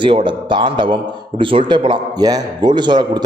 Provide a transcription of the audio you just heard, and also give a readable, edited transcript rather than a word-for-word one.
விஜயோட தாண்டவம், இப்படி சொல்லிட்டே போகலாம். ஏன் கோலி சோடா கொடுத்த.